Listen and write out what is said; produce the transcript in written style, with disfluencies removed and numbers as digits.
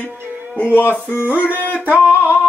忘れた。